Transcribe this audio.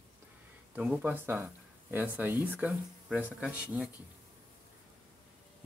Então vou passar essa isca para essa caixinha aqui.